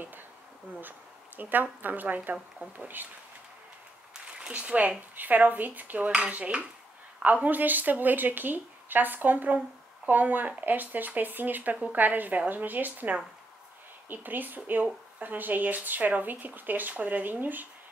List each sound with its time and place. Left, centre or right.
0.7 s speech: right
4.3 s speech: right